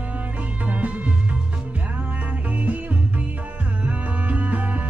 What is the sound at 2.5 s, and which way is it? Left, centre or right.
Music, right.